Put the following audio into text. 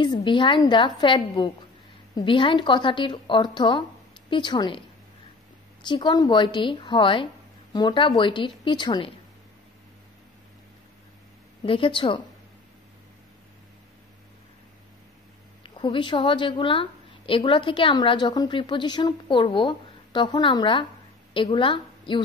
Is behind the fat book. Behind কথাটির অর্থ পিছনে। চিকন বইটি হয় মোটা বইটির পিছনে। দেখেছ, খুবই সহজ এগুলা। এগুলা থেকে আমরা যখন প্রিপোজিশন করব তখন আমরা এগুলা ইউজ।